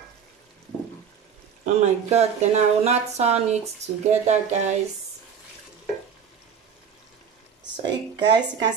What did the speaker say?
Oh my god, then I will not turn it together, guys. So guys, you can